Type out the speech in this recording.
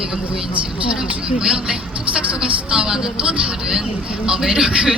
부인 지금 촬영 중이고요. 폭삭 속았수다와는 또 다른 매력을.